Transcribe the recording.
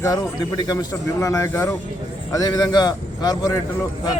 గారు, deputy commissioner Bheemla Naik గారు, అదేవిధంగా కార్పొరేటర్లు.